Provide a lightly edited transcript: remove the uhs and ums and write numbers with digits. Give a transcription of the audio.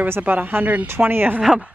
There was about 120 of them.